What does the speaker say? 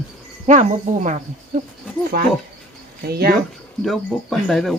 งามบ่ปูหมากฟาดให้ยาว เดี๋ยวบ่ปานใดแล้ว